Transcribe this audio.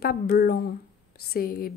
Pas blanc, c'est